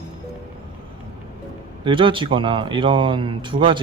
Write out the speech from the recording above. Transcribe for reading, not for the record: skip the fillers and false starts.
느려지거나 이런 두 가지.